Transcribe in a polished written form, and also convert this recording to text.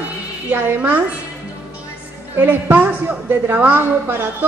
Y además, el espacio de trabajo para todos.